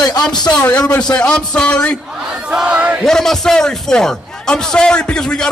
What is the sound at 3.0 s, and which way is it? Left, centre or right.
A man's voice, centre.